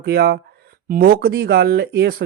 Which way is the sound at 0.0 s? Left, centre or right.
Right.